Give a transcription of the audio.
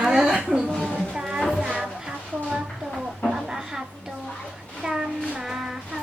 โมตัสสะภะคะวะโตอะระหะโตสัมมาสัม